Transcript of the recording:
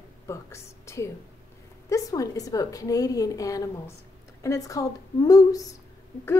Books too. This one is about Canadian animals, and it's called Moose, Goose.